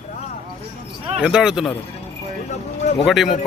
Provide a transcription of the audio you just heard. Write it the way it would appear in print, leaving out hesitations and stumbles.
ఎంత అడుగుతున్నారు? 1.30.